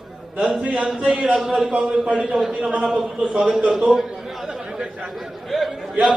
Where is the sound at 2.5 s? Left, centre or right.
Right.